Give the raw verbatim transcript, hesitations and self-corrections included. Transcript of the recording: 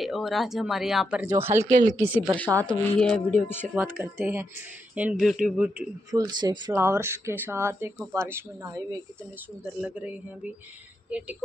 और आज हमारे यहाँ पर जो हल्की हल्की सी बरसात हुई है। वीडियो की शुरुआत करते हैं in beauty beautiful से फ्लावर्स के साथ। देखो बारिश में नहाए हुए कितने सुंदर लग रहे हैं अभी। ये।